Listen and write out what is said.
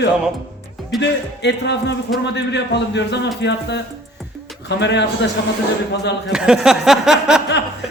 Tamam. Bir de etrafına bir koruma demiri yapalım diyoruz ama fiyatta kamerayı arkadaş kapatınca bir pazarlık yapalım.